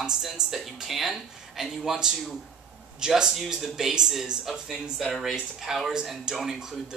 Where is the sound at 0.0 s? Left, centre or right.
Centre.